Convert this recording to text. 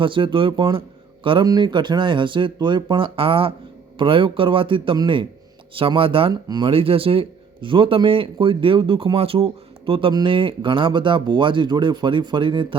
હશે તોય પણ, કર્મની કઠિનાઈ હશે તોય પણ આ પ્રયોગ કરવાથી તમને સમાધાન મળી જશે. જો તમે કોઈ દેવ દુઃખમાં છો તો તમને ઘણા બધા ભુવાજી જોડે ફરી ફરીને.